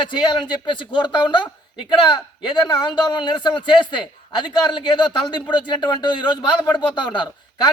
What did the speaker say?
చేయాలని చెప్పేసి కోరుతా ఉన్నాం. ఇక్కడ ఏదైనా ఆందోళన నిరసన చేస్తే అధికారులకు ఏదో తలదింపుడు వచ్చినటువంటి ఈరోజు బాధపడిపోతూ ఉన్నారు. కానీ